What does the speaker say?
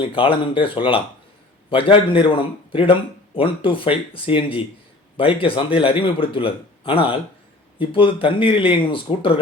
காலம் என்றே சொல்லலாம். பஜாஜ் நிறுவனம் ஃப்ரீடம் 125 CNG பைக்கை சந்தையில் அறிமுகப்படுத்தியுள்ளது. ஆனால் இப்போது தண்ணீரில் இயங்கும் ஸ்கூட்டர்கள்.